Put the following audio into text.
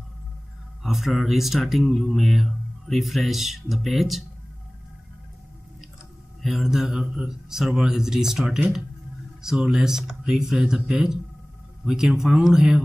After restarting, you may refresh the page. Here the server is restarted. So let's refresh the page. We can find here.